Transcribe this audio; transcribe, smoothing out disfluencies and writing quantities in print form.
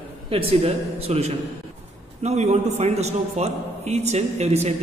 Let's see the solution. Now we want to find the slope for each and every side.